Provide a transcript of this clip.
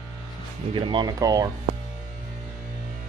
And get them on the car.